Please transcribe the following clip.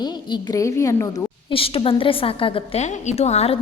ಈ ಗ್ರೇವಿ ಅನ್ನೋದು ಇಷ್ಟು ಬಂದರೆ ಸಾಕಾಗುತ್ತೆ. ಇದು ಆರದ.